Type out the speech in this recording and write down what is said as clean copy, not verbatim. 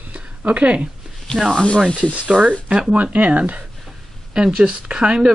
Okay, now I'm going to start at one end and just kind of